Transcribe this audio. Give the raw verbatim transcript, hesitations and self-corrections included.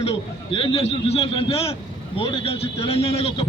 ఏం చేసిన రిజల్ట్ అంటే మోడీ కలిసి తెలంగాణకు ఒక.